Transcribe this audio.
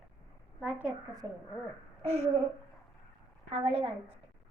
ബാക്കിയൊക്കെ സെയിം. അവള് കാണിച്ചു.